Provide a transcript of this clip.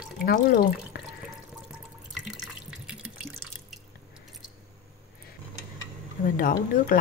Nấu luôn. Mình đổ nước.